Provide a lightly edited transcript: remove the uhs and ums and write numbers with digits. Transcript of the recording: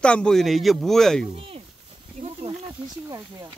안 보이네. 이게 뭐야 이거? 이것 좀 하나 드시고 가세요.